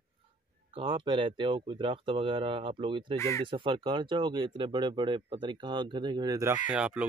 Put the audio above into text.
कहाँ पे रहते हो? कोई दरख्त वगैरह? आप लोग इतने जल्दी सफ़र कर जाओगे? इतने बड़े बड़े पता नहीं कहाँ घने घने दरख्त हैं आप लोग।